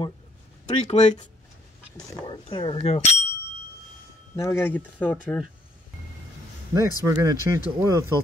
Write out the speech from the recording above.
Three clicks. Four. There we go. Now we gotta get the filter. Next, we're going to change the oil filter.